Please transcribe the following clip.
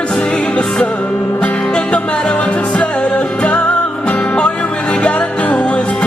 See the sun. It don't matter what you said or done. All you really gotta do is.